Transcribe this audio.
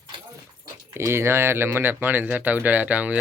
એ ના એટલે મને પાણી છાંટા ઉડાડ્યા હતા. હું.